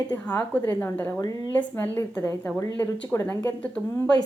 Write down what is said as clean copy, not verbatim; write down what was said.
ಹಾಕೋದ್ರಿಂದ ಉಂಟಲ್ಲ ಒಳ್ಳೆ ಸ್ಮೆಲ್ ಇರ್ತದೆ ಆಯಿತಾ, ಒಳ್ಳೆ ರುಚಿ ಕೂಡ. ನನಗೆ ಅಂತೂ ತುಂಬ ಇಷ್ಟ.